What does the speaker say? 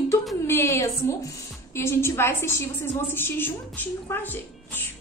Muito mesmo. E a gente vai assistir, vocês vão assistir juntinho com a gente.